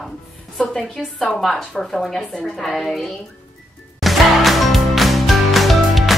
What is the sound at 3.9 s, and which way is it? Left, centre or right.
Music, centre.